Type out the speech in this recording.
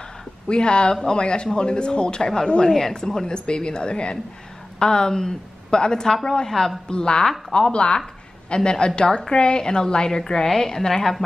We have, oh my gosh, I'm holding this whole tripod with one hand because I'm holding this baby in the other hand. But on the top row I have black, all black, and then a dark gray and a lighter gray, and then I have